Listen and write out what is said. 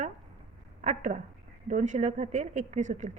18, 2 शिल्लक राहतील, 21 होतील.